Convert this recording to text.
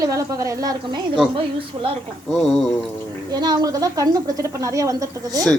வேலை பார்க்குற எல்லாருக்குமே இது ரொம்ப யூஸ்ஃபுல்லாக இருக்கும். ஓ ஓ, ஓ. ஏன்னா அவங்களுக்கு தான் கண்ணு பிரச்சனை இப்போ நிறைய வந்துட்டு இருக்குது. சரி.